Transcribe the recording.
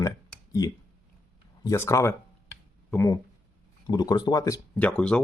І яскраве, тому буду користуватись. Дякую за увагу.